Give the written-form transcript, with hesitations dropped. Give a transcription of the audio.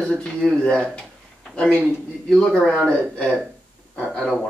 Is it to you that, I mean, you look around at I don't want.